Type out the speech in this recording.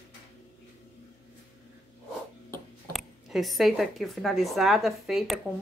Receita aqui finalizada, feita com